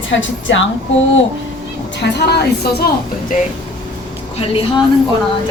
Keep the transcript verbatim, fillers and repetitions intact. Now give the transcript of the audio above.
잘 죽지 않고 잘 살아 있어서 또 이제 관리하는 거랑.